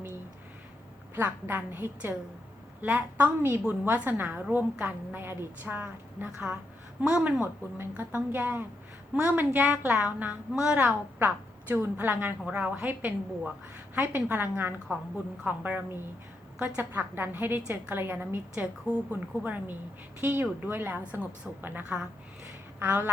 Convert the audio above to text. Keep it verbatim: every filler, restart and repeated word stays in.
มี ผลักดันให้เจอ และต้องมีบุญวาสนาร่วมกันในอดีตชาตินะคะ เมื่อมันหมดบุญมันก็ต้องแยก เมื่อมันแยกแล้วนะ เมื่อเราปรับจูนพลังงานของเราให้เป็นบวก ให้เป็นพลังงานของบุญของบารมี ก็จะผลักดันให้ได้เจอกัลยาณมิตรเจอคู่บุญคู่บารมีที่อยู่ด้วยแล้วสงบสุขนะคะ เอาละ